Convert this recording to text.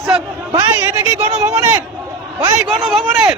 ভাই, এটা কি গণভবনের? ভাই, গণভবনের।